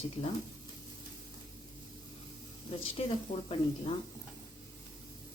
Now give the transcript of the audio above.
வச்சுக்கலாம். வச்சுட்டு இதை ஃபோல்ட் பண்ணிக்கலாம்.